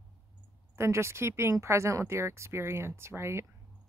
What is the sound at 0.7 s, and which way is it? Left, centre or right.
Speech, right.